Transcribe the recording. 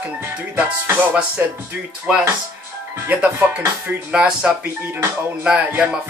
Fucking do that swell, I said do twice. Yeah, that fucking food nice, I be eating all night. Yeah, my